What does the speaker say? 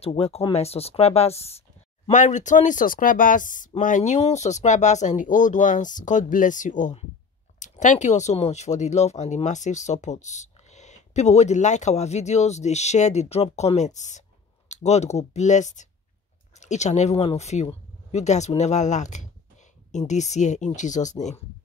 To welcome my subscribers, my returning subscribers, my new subscribers, and the old ones. God bless you all. Thank you all so much for the love and the massive support. People wey dey like our videos, dey share, dey drop comments. God go bless each and every one of you. You guys will never lack in this year, in Jesus' name.